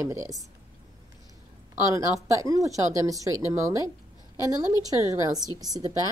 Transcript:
It is. On and off button, which I'll demonstrate in a moment. And then let me turn it around so you can see the back.